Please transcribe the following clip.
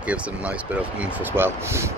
Gives it a nice bit of oomph as well.